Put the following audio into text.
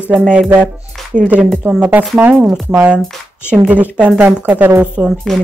İzlemeyi ve bildirim butonuna basmayı unutmayın. Şimdilik benden bu kadar olsun. Yeni